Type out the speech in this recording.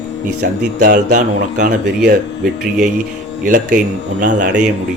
நீ சந்தித்தால்தான் உனக்கான பெரிய வெற்றியை, இலக்கை உன்னால் அடைய முடியும்.